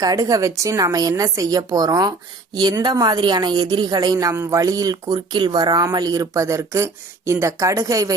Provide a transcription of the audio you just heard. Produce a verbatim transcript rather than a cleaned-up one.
கடுகை வச்சு நாம என்ன செய்ய போறோம், எந்த மாதிரியான எதிரிகளை நம் வழியில் குறுக்கில் வராமல் இருப்பதற்கு இந்த கடுகை.